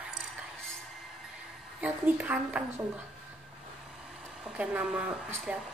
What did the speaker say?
Guys, ini aku ditantang sumpah. Pakai nama asli aku.